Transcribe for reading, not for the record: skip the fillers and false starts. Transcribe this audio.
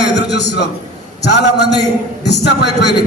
ఎదురు చూస్తున్నాం. చాలా మంది డిస్టర్బ్ అయిపోయింది.